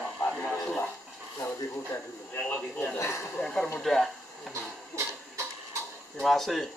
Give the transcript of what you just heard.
Yang lebih muda dulu. Yang lebih muda. Yang termuda. Terima kasih.